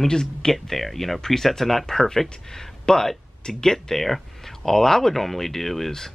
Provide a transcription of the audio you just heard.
Me just get there. You know, presets are not perfect, but to get there, all I would normally do is